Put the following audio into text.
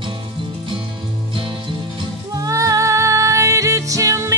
Why did you